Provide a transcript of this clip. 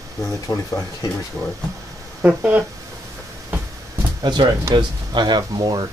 Another 25 gamer score. That's alright, because I have more.